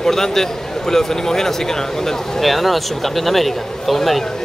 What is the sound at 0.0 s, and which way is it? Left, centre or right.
A man's voice, centre.